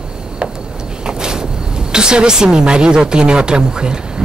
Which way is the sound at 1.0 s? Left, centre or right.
Centre.